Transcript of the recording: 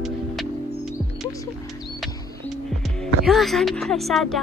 Yes, I sat down.